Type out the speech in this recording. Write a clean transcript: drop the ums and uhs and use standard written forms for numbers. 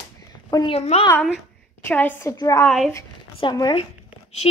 When your mom tries to drive somewhere, she